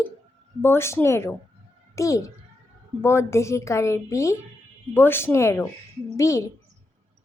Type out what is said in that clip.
বসনেরো তীর, ব দীর্ঘিকারের বি বসনেরো বীর।